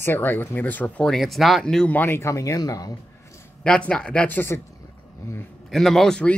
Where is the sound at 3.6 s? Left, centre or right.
Centre.